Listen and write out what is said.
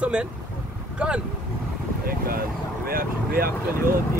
So, man, gone. Because we actually out.